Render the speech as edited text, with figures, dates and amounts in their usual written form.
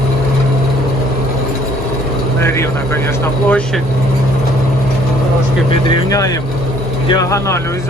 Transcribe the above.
Нерівна, звісно, площадь. Трошки підрівняємо. Діагональ.